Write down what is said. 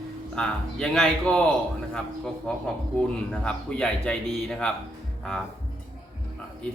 ยังไงก็นะครับก็ขอขอบคุณนะครับผู้ใหญ่ใจดีนะครับ ที่